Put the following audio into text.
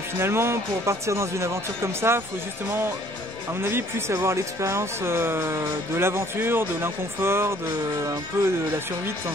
Finalement, pour partir dans une aventure comme ça, il faut justement, à mon avis, plus avoir l'expérience de l'aventure, de l'inconfort, un peu de la survie de temps.